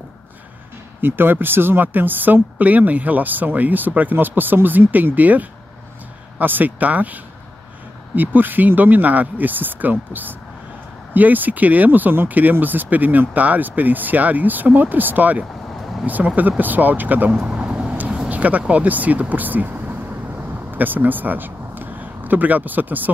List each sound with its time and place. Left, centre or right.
1.0 s speech: right
8.2 s speech: right
17.4 s vehicle: centre
18.3 s speech: right